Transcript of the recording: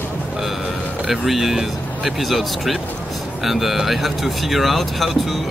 Every episode script, and I have to figure out how to